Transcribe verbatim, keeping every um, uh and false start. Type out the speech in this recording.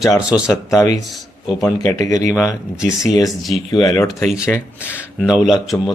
ચારસો સત્તાવીસ ઓપન કેટેગરીમાં GCS GQ allot થઈ છે. નવ લાખ ચુમ્મોતેર.